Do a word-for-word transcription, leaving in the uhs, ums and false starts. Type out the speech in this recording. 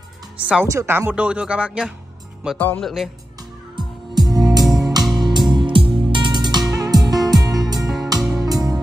sáu triệu tám một đôi thôi các bác nhá. Mở to âm lượng lên.